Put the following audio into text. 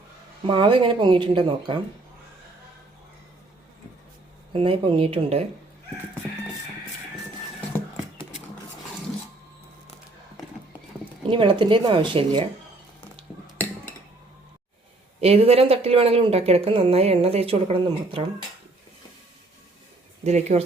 മാവ് എങ്ങനെ പൊങ്ങിയിട്ടുണ്ടെന്ന് നോക്കാം. നന്നായി പൊങ്ങിയിട്ടുണ്ട്. ഇനി വെള്ളത്തിന്റെ ഒന്നും ആവശ്യമില്ല. ഏത് തരം തട്ടിൽ വേണമെങ്കിലും ഉണ്ടാക്കിയെടുക്കാം. നന്നായി എണ്ണ തേച്ച് കൊടുക്കണമെന്ന് മാത്രം. ഇതിലേക്ക് കുറച്ച്